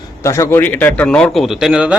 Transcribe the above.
তো আশা করি এটা একটা নর কবুতর, তাই না দাদা?